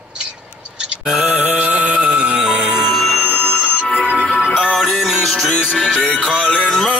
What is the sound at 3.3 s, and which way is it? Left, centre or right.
Music, centre.